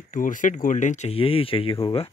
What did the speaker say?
Dorset golden चाहिए ही चाहिए होगा।